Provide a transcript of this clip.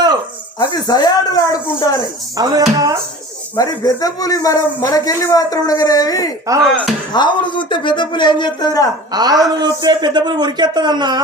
అవి సయాటలు ఆడుకుంటారు. అవును కదా. మరి పెద్ద పులి మనకెళ్ళి మాత్రం ఉండగనేవి ఆవును చూస్తే పెద్ద పులి ఏం చేస్తుందిరా? ఆవును చూస్తే పెద్ద పులి ఉరికెత్తదన్నా.